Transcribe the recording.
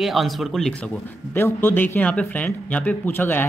Answer को लिख सको। तो देखिए यहाँ पे फ्रेंड, यहाँ पे पूछा गया।